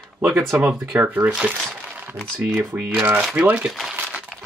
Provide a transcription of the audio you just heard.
Look at some of the characteristics and see if we like it.